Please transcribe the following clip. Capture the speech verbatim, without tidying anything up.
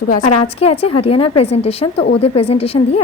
আর আজকে আছে হরিয়ানার প্রেজেন্টেশন, তো ওদের প্রেজেন্টেশন দিয়ে।